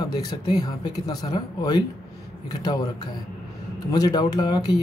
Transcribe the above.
आप देख सकते हैं यहाँ पे कितना सारा ऑयल इकट्ठा हो रखा है। तो मुझे डाउट लगा कि।